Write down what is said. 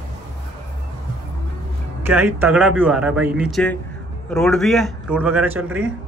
क्या ही तगड़ा व्यू आ रहा है भाई। नीचे रोड भी है, रोड वगैरह चल रही है।